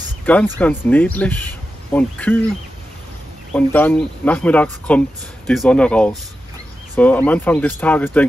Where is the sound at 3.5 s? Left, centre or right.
Centre.